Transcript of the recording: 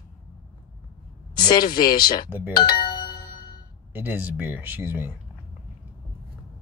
Cerveja. The beer. It is beer, excuse me.